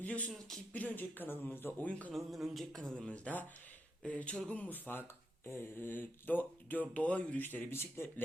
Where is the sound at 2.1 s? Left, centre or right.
Centre; by 8.2 s left.